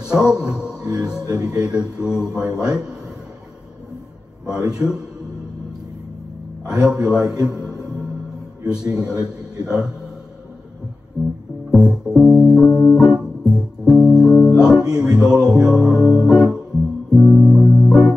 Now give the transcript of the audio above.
Song is dedicated to my wife, Marichu. I hope you like it using electric guitar. Love me with all of your heart.